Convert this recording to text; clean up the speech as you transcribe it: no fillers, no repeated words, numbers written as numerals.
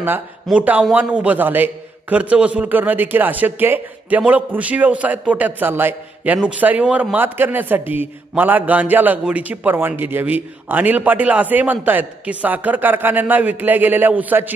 मोठं आव्हान उभं झालंय. खर्च वसूल करणं देखील अशक्य आहे. त्यामुळं कृषी व्यवसाय तोट्यात चाललाय. या नुकसानीवर मात करण्यासाठी मला गांजा लागवडीची परवानगी द्यावी. अनिल पाटील असेही म्हणतायत की साखर कारखान्यांना विकल्या गेलेल्या ऊसाची.